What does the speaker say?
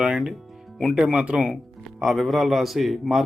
రాయండి. ఉంటే మాత్రం ఆ వివరాలు రాసి మార్క్.